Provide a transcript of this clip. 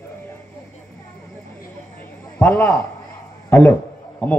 Palla hello అమ్మ.